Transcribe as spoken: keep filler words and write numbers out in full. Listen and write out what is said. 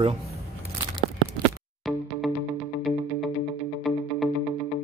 Real.